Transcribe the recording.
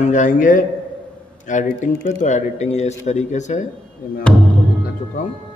हम जाएंगे एडिटिंग पे, तो एडिटिंग ये इस तरीके से है, ये मैं आपको दिखा चुका हूँ।